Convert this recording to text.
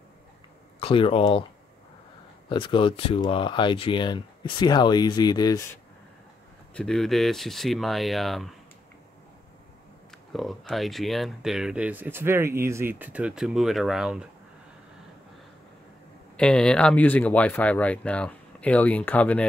Clear all. Let's go to IGN. You see how easy it is to do this. You see my go IGN. There it is. It's very easy to move it around. And I'm using a Wi-Fi right now. Alien Covenant.